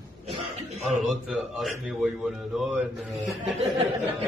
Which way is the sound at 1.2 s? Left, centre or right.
Centre.